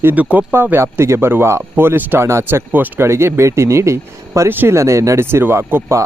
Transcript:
ಇಂದು ಕೊಪ್ಪ ವ್ಯಾಪ್ತಿಗೆ ಬರುವ ಪೊಲೀಸ್ ಠಾಣಾ ಚೆಕ್ಪೋಸ್ಟ್ಗಳಿಗೆ ಭೇಟಿ ನೀಡಿ ಪರಿಶೀಲನೆ ನಡೆಸಿರುವ ಕೊಪ್ಪ.